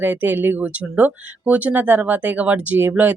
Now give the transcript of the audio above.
అయితే ఎళ్లి కూర్చుండు. కూర్చున్న తర్వాత ఇక వాడి జేబులో.